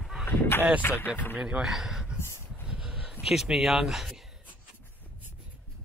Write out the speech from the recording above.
Yeah, it's still good for me anyway. Keeps me young.